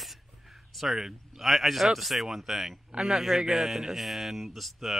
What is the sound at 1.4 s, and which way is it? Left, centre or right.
Speech, centre.